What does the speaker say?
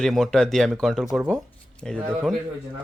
রিমোটটা দিয়ে আমি কন্ট্রোল করব। এই যে দেখুন।